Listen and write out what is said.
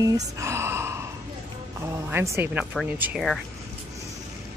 Oh, I'm saving up for a new chair.